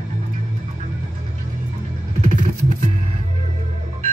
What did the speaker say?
(no speech)